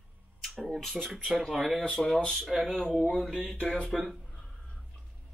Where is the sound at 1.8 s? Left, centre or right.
Centre.